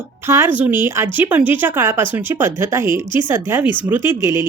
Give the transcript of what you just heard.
फार जुनी आजी पणजीच्या काळापासूनची पद्धत आहे, जी सध्या विस्मृतीत गेलेली.